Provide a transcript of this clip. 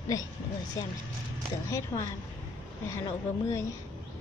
Đây mọi người xem này, tưởng hết hoa. Đây, Hà Nội vừa mưa nhé.